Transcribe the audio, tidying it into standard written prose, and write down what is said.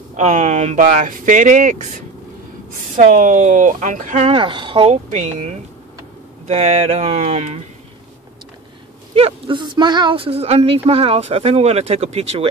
By FedEx. So I'm kind of hoping that, yep, this is my house. This is underneath my house. I think I'm going to take a picture with